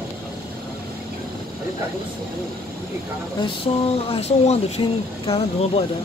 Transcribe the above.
I saw one of the train kena don't know at the.